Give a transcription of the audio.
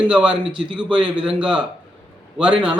వారిని చితికిపోయే విధంగా వారిని.